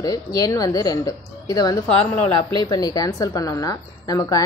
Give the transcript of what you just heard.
என் வந்து 2. இதை வந்து ஃபார்முலாவில் அப்ளை பண்ணி கேன்சல் பண்ணோம்னா நமக்கு.